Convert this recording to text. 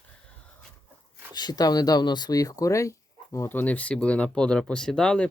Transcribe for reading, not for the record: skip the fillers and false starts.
Считав недавно своїх курей. От вони всі були на подра посідали.